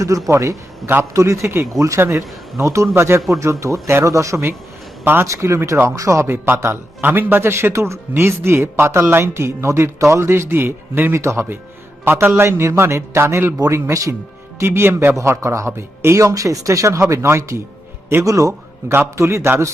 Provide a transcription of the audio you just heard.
সেতুর পরে গাবতলী থেকে গুলশানের নতুন বাজার পর্যন্ত 13.5 কিলোমিটার অংশ হবে পাতাল। আমিনবাজার সেতুর নিচ দিয়ে পাতাল লাইনটি নদীর তলদেশ দিয়ে নির্মিত হবে। পাতাল লাইন নির্মাণে tunnel boring machine TBM ব্যবহার করা হবে। এই অংশে স্টেশন হবে 9টি। এগুলো গাবতলী, দারুস।